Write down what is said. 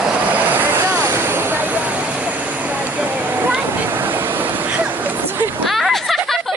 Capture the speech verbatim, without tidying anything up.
Let's go.